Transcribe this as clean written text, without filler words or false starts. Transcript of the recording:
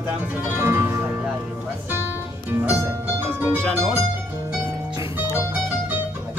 מה זה? מה זה? אז מעושן מאוד? תקשיב,.